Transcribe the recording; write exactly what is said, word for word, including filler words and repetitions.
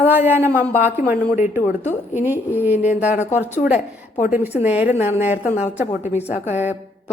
അതാ ഞാൻ ബാക്കി മണ്ണും കൂടി ഇട്ട് കൊടുത്തു. ഇനി ഇനി എന്താണ്, കുറച്ചുകൂടെ പോട്ടി മിക്സ്, നേരെ നേരത്തെ നിറച്ച പോട്ടി മിക്സ്.